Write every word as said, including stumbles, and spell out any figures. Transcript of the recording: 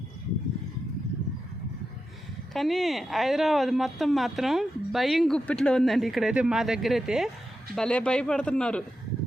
కానీ హైదరాబాద్ మొత్తం మాత్రం భయం గుప్పిట్లో ఉందండి. ఇక్కడైతే మా దగ్గర అయితే భలే భయపడుతున్నారు.